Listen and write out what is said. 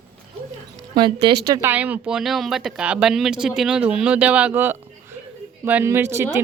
ಮತ್ತೆಷ್ಟು time? 8:45ಕ್ಕೆ ಬನ್ ಮಿರ್ಚಿ ತಿನ್ನೋದು, ಉಣ್ಣೋದು ಯಾವಾಗ ಬನ್ ಮಿರ್ಚಿ?